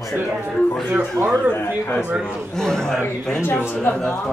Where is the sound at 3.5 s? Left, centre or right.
Left.